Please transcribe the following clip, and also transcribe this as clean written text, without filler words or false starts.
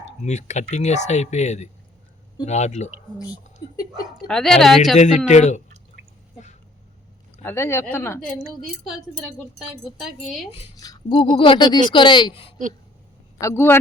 మీ cutting చేస్తే అయిపోయేది రాడ్లు. అదే రా తిడితే చెప్తున్నా. తిట్టాడు. అదే చెప్తున్నా. నువ్వు తీసుకోవాల్సిందిరా గుత్తాకి. గుగ్గు అంటే తీసుకోరే. ఆ గు.